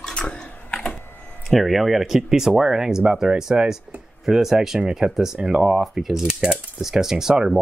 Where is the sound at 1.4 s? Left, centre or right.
Centre.